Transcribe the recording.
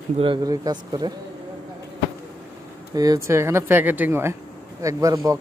ঘোরাঘুরি কাজ করে। এই হচ্ছে এখানে প্যাকেটিং হয়, একবার বক্স।